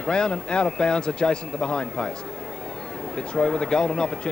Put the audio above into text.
Ground and out of bounds adjacent to the behind post. Fitzroy with a golden opportunity.